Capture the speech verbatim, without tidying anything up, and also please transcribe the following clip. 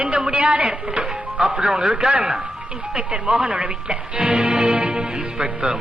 நெருங்க முடியாத இடத்துல. அப்படி ஒண்ணு இருக்கா என்ன? இன்ஸ்பெக்டர் மோகனோட வீட்டுல. இன்ஸ்பெக்டர்.